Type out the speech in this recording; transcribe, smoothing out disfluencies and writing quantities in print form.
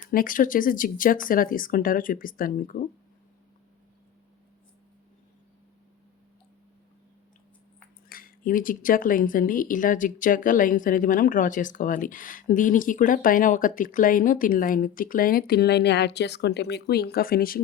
Next వచ్చేసి zigzags ఎలా తీసుకుంటారో చూపిస్తాను మీకు. ఇవి జిగ్జాగ్ లైన్స్ అండి. ఇలా జిగ్జాగ్గా లైన్స్ అనేది మనం డ్రా చేసుకోవాలి. దీనికి కూడా పైన ఒక thick line, thin line, thick line, thin line add చేసుకుంటే మీకు ఇంకా ఫినిషింగ్.